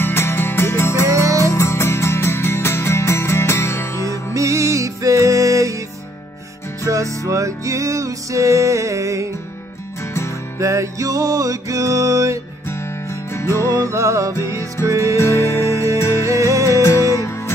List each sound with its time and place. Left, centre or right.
0.0 s music: left
4.0 s music: right
6.9 s music: right
10.6 s music: right
13.7 s music: right
15.1 s music: left
15.6 s music: right
16.0 s music: left
16.3 s music: right